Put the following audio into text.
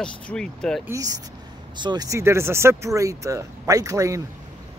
Street East. So see, there is a separate bike lane.